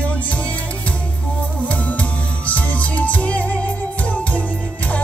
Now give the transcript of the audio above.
有结果，失去节奏的。